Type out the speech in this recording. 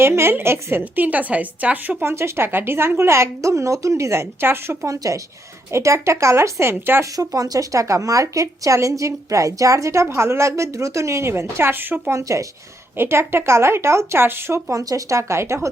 M L XL তিনটা size, 450 টাকা। ডিজাইনগুলো একদম নতুন ডিজাইন, 450। এটা একটা কালার সেম, 450 টাকা, market challenging price. যার যেটা ভালো লাগবে দ্রুত নিয়ে নেবেন, 450। এটা একটা কালার, এটাও 450 টাকা। এটা।